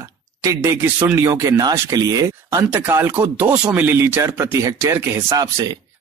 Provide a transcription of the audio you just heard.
टिड्डे की सुंडियों के नाश के लिए अंतकाल को 200 मिलीलीटर प्रति हेक्टेयर के हिसाब से।